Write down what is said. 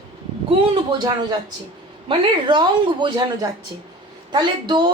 গুণ বোঝানো যাচ্ছে, মানে রং বোঝানো যাচ্ছে। তাহলে।